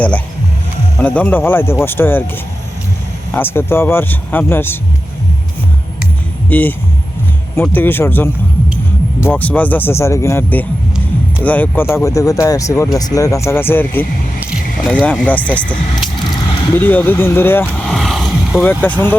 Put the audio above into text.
মানে দমটা ফলাইতে কষ্ট হয় আর কি। আজকে তো আবার আপনার মূর্তি বিসর্জন, বক্স বাজতেছে চারি কিনার দিয়ে। তো যাই হোক, কথা কইতে কইতে আসছি বট গাছের কাছাকাছি আর কি, মানে যাই গাছতে আসতে। ভিডিও দুদিন ধরে খুব একটা সুন্দর।